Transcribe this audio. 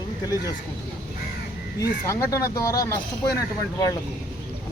తెలియజేసుకుంటున్నాను. ఈ సంఘటన ద్వారా నష్టపోయినటువంటి వాళ్లకు.